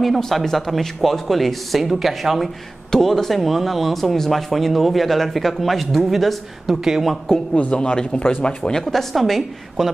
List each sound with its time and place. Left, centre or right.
0.2 s speech: centre
7.7 s speech: left
8.7 s speech: centre
9.1 s speech: centre